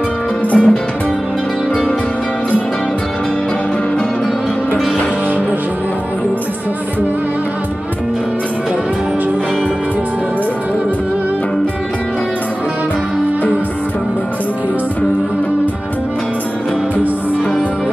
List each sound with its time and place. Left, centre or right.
0.5 s music: left